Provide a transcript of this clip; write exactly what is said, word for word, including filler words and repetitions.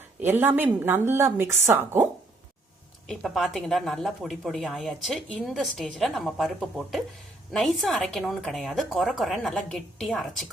எல்லாமே நல்லா மிக்ஸ் ஆகும். இப்போ பார்த்தீங்கன்னா நல்லா பொடி பொடி ஆயாச்சு. இந்த ஸ்டேஜில் நம்ம பருப்பு போட்டு நைஸாக அரைக்கணும்னு கிடையாது, கொர கொரன்னு நல்லா கெட்டியாக அரைச்சிக்கணும்.